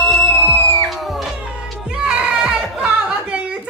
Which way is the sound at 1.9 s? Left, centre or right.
Centre.